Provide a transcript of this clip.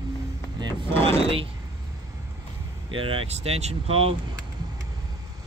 And then finally, we got our extension pole.